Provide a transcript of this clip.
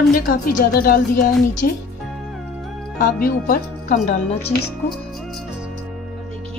हमने काफ़ी ज़्यादा डाल दिया है नीचे, आप भी ऊपर कम डालना चीज़ को। देखिए।